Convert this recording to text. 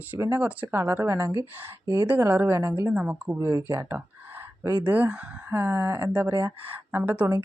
പിന്നെ കുറച്ച് കളറ് വേണമെങ്കിൽ ഏത് കളറ് വേണമെങ്കിലും നമുക്ക് ഉപയോഗിക്കാം കേട്ടോ. അപ്പോൾ ഇത് എന്താ പറയുക, നമ്മുടെ തുണി.